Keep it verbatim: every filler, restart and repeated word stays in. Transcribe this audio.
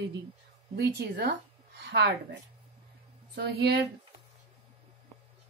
Which is a hardware. So here.